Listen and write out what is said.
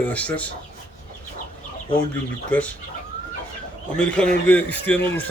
Arkadaşlar. 10 günlükler. Amerikan ördeği isteyen olursa.